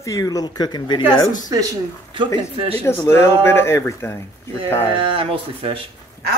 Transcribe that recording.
Few little cooking videos. I got some fishing, cooking fish. He does a little bit of everything. He's retired. Yeah, I mostly fish.